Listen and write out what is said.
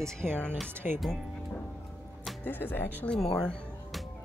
This hair on this table. This is actually more.